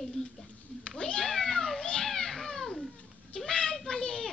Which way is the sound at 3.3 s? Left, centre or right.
Left.